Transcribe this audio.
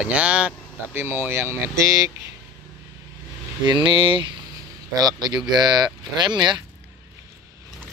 Banyak, tapi mau yang matic. Ini peleknya juga keren ya.